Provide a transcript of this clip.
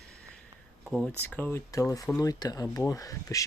Кого цікавить, телефонуйте або пишіть.